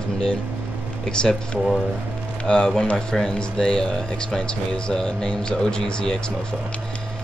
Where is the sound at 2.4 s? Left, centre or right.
Left.